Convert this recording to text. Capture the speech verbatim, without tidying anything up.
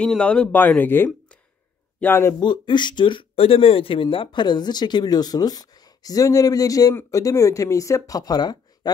Ininal ve ByNoGame. Yani bu üç tür ödeme yönteminden paranızı çekebiliyorsunuz. Size önerebileceğim ödeme yöntemi ise Papara.